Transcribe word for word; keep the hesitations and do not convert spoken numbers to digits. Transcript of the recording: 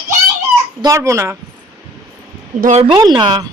ধরবো না, ধরবো না।